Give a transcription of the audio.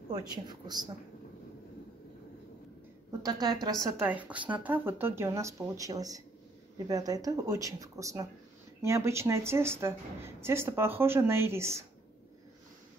Очень вкусно. Вот такая красота и вкуснота в итоге у нас получилась. Ребята, это очень вкусно. Необычное тесто. Тесто похоже на ирис.